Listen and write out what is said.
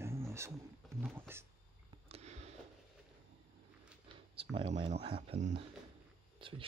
This may or may not happen. To be